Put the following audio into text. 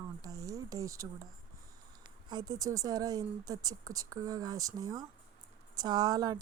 ఉంటాయి టేస్ట్ కూడా. అయితే చూసారా ఎంత చిక్కు చిక్కుగా కాసినాయో, చాలా.